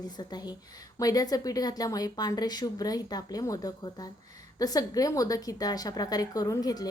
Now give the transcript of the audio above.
दिसत आहे. मैद्याचं पीठ घातल्यामुळे पांढरे शुभ्र इथं आपले मोदक होतात. तर सगळे मोदक इथं अशा प्रकारे करून घेतले.